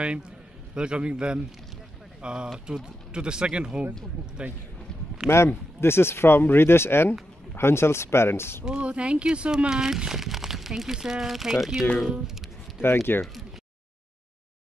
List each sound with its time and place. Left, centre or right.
0.7 s speech: centre
5.3 s speech: left
8.6 s speech: centre
12.1 s a sound: centre
12.8 s speech: left